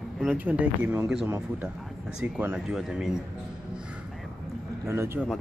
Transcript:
Unajua ndege imeongezwa mafuta na sikuwa najua jameni. Na unajua.